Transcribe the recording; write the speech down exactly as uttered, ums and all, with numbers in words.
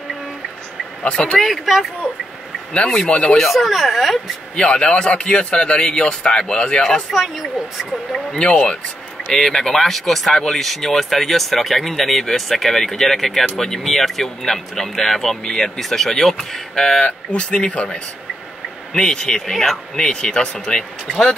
Azt mondta... Még be fog... Nem úgy mondom, hogy a... huszonöt? Ja, de az, aki jött veled a régi osztályból, azért azt... Csak van nyolc, gondolom. nyolc. É, meg a másik osztályból is nyolc, tehát így összerakják, minden évben összekeverik a gyerekeket, hogy miért jó, nem tudom, de van miért, biztos, hogy jó. E, úszni mikor mész? Négy hét még, nem? Négy hét, azt mondta, négy. Az hajad.